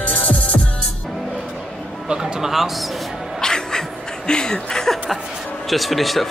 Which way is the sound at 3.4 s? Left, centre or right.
Centre.